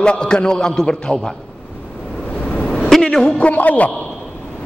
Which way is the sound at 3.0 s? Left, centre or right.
Centre.